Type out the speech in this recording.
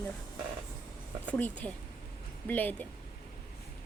Fruite. Blade.